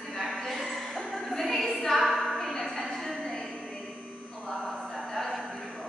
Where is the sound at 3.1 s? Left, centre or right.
Centre.